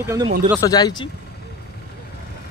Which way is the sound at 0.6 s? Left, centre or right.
Centre.